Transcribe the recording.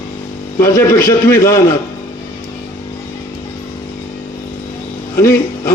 माझ्यापेक्षा तुम्ही लहान आहात आणि.